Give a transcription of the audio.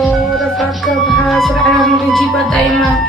Rafaadka baxaa sarcalaama jiib hadda imaan.